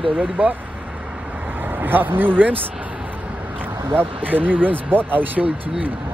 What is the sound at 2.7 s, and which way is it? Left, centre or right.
Speech, right.